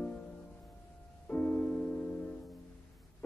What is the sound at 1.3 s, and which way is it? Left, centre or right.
Music, left.